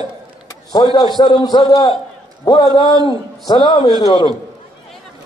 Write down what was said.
Soydaşlarımıza da buradan selam ediyorum.